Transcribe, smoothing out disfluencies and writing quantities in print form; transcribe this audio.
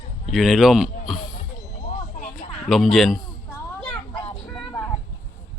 อยู่ในร่ม ลมเย็น